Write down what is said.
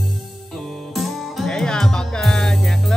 Để bật nhạc lớn.